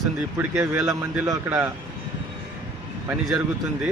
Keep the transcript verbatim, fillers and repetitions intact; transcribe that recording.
ఇప్పటికే వేల మందిలో అక్కడ పని జరుగుతుంది.